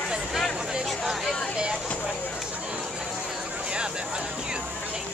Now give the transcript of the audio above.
Yeah, they're cute.